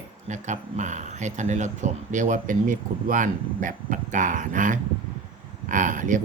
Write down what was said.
นะครับมาให้ท่านได้รับชม เรียกว่าเป็นมีดขุดว่านแบบปากกานะ เรียก